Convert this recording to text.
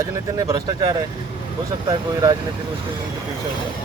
राजनीति ने भ्रष्टाचार है, हो सकता है कोई राजनीतिक उसके उनके पीछे होगा।